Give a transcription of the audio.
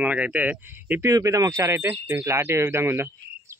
మనకైతే ఇప్పి చూపిద్దాం ఒకసారి అయితే దీని క్లారిటీ ఏ విధంగా ఉందో.